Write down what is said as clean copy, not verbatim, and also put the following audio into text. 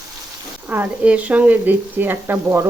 আর এর সঙ্গে দিচ্ছি একটা বড়